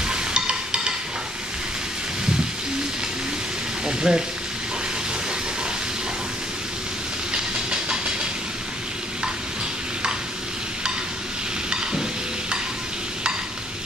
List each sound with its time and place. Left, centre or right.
0.0 s music: right
3.8 s speech: right